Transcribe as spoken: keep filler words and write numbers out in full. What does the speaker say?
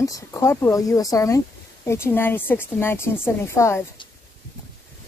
Corporal, U S Army, eighteen ninety-six to nineteen seventy-five.